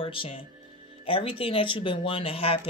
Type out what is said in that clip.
Fortune. Everything that you've been wanting to happen.